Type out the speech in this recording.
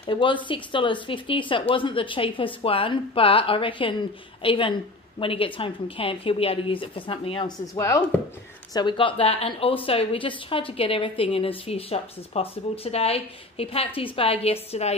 It was $6.50, so it wasn't the cheapest one, but I reckon even when he gets home from camp, he'll be able to use it for something else as well. So we got that, and also we just tried to get everything in as few shops as possible today. He packed his bag yesterday.